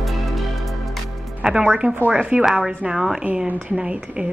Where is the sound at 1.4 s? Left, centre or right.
Centre.